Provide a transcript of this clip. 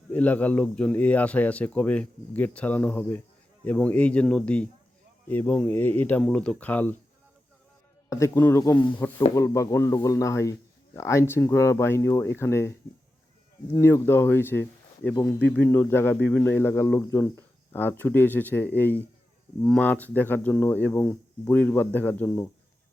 এলাকার লোকজন এই আশায় আছে কবে গেট ছাড়ানো হবে। এবং এই যে নদী এবং এটা মূলত খাল, তাতে কোনো রকম হট্টগোল বা গণ্ডগোল না হয় আইন শৃঙ্খলা বাহিনীও এখানে নিয়োগ দেওয়া হয়েছে এবং বিভিন্ন জায়গায় বিভিন্ন এলাকার লোকজন ছুটে এসেছে এই মাছ দেখার জন্য এবং বুড়ির বাঁধ দেখার জন্য।